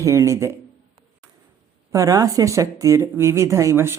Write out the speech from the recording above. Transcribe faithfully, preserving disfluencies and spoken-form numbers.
ಹೇಳಿದೆ. ಪರಾಸ್ಯ ಶಕ್ತಿರ್ ವಿವಿಧೈವ.